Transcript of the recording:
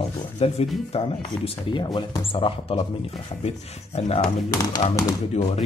الموضوع ده الفيديو بتاعنا، الفيديو سريع ولكن صراحة طلب مني فحبيت ان اعمل له الفيديو.